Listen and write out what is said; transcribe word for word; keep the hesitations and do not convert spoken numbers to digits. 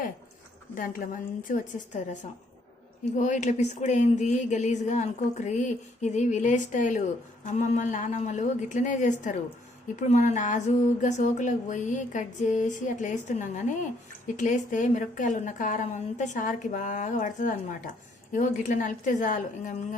దాంట్లో మంచిగా వచ్చేస్తుంది రసం. ఇగో ఇట్లా పిసుకుడు ఏంది గలీజ్గా అనుకోకరి, ఇది విలేజ్ స్టైలు. అమ్మమ్మలు నానమ్మలు గిట్లనే చేస్తారు. ఇప్పుడు మనం నాజూగ్గా సోకులకు పోయి కట్ చేసి అట్లా వేస్తున్నాం, కానీ ఇట్లా వేస్తే మిరపకాయలు ఉన్న కారం అంతా షార్కి బాగా పడుతుంది అనమాట. ఇగో గిట్ల నలిపితే చాలు, ఇంకా.